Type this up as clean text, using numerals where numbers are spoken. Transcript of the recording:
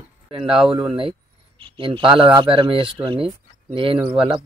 రెండు ఆవులు ఉన్నాయి. నేను పాల వ్యాపారం చేసేటోడిని. నేను ఇవాళ.